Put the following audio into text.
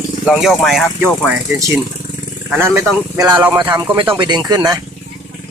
ลองโยกใหม่ครับ โยกใหม่จนชิน อันนั้นไม่ต้องเวลาเรามาทำก็ไม่ต้องไปดึงขึ้นนะ